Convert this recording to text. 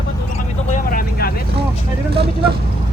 Patulong kami to kuya, maraming gamit. Oh, pwede nang gamit sila.